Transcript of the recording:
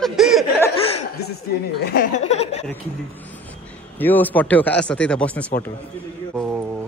This is TNA. Yo spot हो खास, त्यही त बस्ने स्पट हो।